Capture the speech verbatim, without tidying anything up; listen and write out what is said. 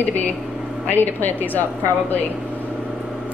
To be, I need to plant these up probably.